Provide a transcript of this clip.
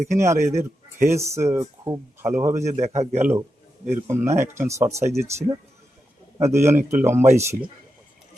দেখিনি। আর এদের ফেস খুব ভালোভাবে যে দেখা গেল এরকম না, একজন শর্ট সাইজের ছিল আর দুজন একটু লম্বাই ছিল।